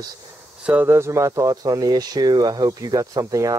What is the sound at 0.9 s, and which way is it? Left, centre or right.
Speech, right.